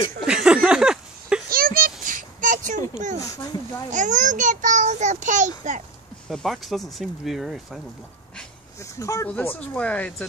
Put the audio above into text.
You get that your boot, and we'll get balls of paper. That box doesn't seem to be very flammable. It's cardboard. Well, this is why I said.